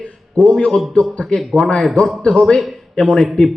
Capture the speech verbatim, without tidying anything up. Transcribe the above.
কওমি উদ্যোক্তাকে গণায় ধরতে হবে, এমন একটি।